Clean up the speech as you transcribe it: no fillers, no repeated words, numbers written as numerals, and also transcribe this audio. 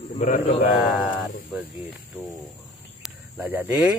Berat begitu. Nah, jadi.